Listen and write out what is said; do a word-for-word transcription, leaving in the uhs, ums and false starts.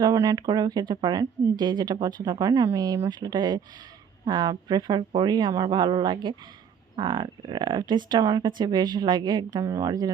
লবণ অ্যাড করেও খেতে পারেন, যে যেটা পছন্দ করেন। আমি এই মশলাটাই প্রেফার করি, আমার ভালো লাগে আর টেস্টটা আমার কাছে বেশ লাগে, একদম অরিজিনাল।